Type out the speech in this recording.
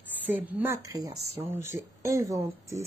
C'est ma création. J'ai inventé.